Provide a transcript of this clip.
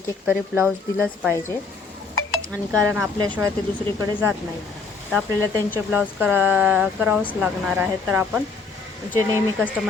एक तरी ब्लाऊज दिलंच पाहिजे आणि कारण आपल्याशिवाय ते दुसरीकडे जात नाही, तर आपल्याला त्यांचे ब्लाऊज करावंच लागणार आहे. तर आपण जे नेहमी कस्टमर.